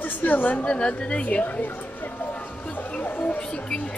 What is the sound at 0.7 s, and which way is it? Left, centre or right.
Speech, left.